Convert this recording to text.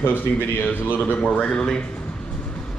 Posting videos a little bit more regularly.